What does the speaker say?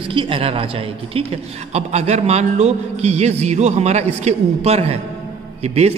इसकी एरर आ जाएगी, ठीक है। अब अगर मान लो कि ये ज़ीरो हमारा इसके ऊपर है, ये बेस।